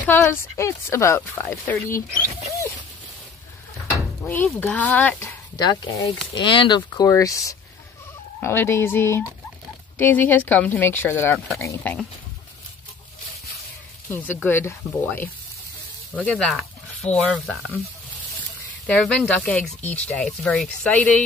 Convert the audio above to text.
Because it's about 5:30. We've got duck eggs and, of course, hello, Daisy. Daisy has come to make sure that I don't hurt anything. He's a good boy. Look at that. 4 of them. There have been duck eggs each day. It's very exciting.